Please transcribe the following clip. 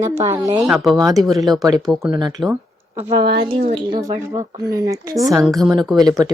పాలై అపవాది ఉరిలో పడిపోకుండునట్లు అపవాది ఉరిలో పడిపోకుండానట్లు సంఘమునకు వెలుపటి.